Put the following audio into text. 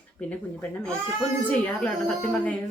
പിന്നെ കുഞ്ഞിപ്പെണ്ണ മേക്കപ്പ് ഒന്നും ചെയ്യാറില്ല കേട്ടോ. സത്യം പറഞ്ഞാൽ.